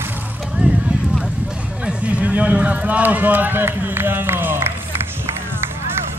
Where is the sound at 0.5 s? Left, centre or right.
Centre.